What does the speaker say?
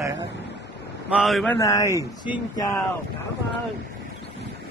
Mời bên này, xin chào, cảm ơn.